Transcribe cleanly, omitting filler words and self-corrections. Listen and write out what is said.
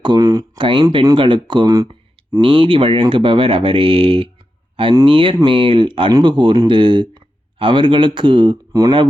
கைம்பெண்களுக்கும் நீதி வழங்குபவர் அவரே. அந்நியர் மேல் அன்பு கூர்ந்து அவர்களுக்கு உணவு.